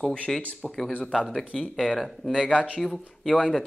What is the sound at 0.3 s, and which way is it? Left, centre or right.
Speech, centre.